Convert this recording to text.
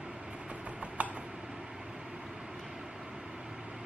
(no speech)